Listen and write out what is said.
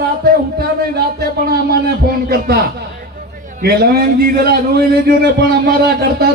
રાતે ઉઠા નહીં, રાતે પણ અમાને ફોન કરતા કે લવેંગજી જરા જોઈ લેજો ને, પણ અમારા કરતા.